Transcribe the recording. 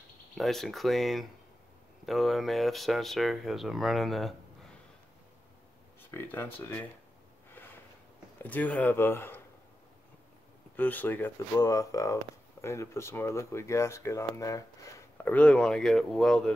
Nice and clean. No MAF sensor because I'm running the speed density. I do have a boost leak at the blow-off valve. I need to put some more liquid gasket on there. I really want to get it welded.